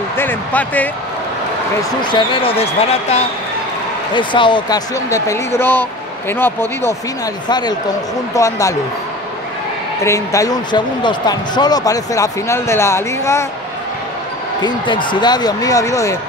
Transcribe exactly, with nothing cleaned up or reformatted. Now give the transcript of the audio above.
Del empate. Jesús Herrero desbarata esa ocasión de peligro que no ha podido finalizar el conjunto andaluz. treinta y un segundos tan solo, parece la final de la liga. Qué intensidad, Dios mío, ha habido de